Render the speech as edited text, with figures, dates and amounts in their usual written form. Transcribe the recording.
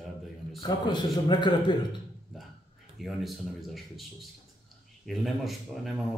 I oni su Kako se zove Mlekara Pirot? Da. I oni su nam izašli u susret. Ili nemamo.